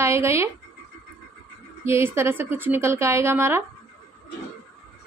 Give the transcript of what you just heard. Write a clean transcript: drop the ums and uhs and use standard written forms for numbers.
आएगा। ये इस तरह से कुछ निकल के आएगा हमारा।